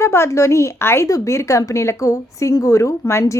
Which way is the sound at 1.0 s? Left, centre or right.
Left.